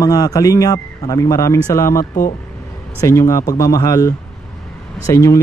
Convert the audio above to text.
Mga kalingap, maraming maraming salamat po sa inyong pagmamahal, sa inyong.